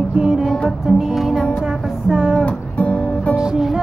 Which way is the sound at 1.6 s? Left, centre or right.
Centre.